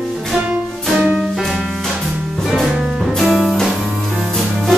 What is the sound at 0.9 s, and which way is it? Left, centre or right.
Music, centre.